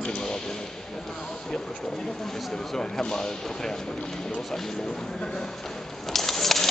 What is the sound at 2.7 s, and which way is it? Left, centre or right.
Speech, centre.